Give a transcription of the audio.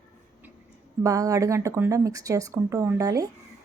బాగా అడుగంటకుండా మిక్స్ చేసుకుంటూ ఉండాలి.